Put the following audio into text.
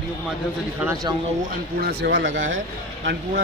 के माध्यम से दिखाना चाहूँगा, वो अन्नपूर्णा सेवा लगा है। अन्नपूर्णा।